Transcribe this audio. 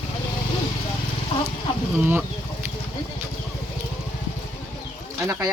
Anak kaya.